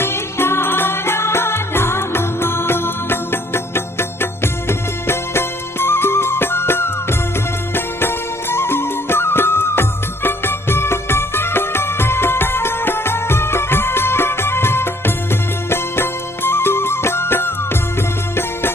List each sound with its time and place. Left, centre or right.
0.0 s music: left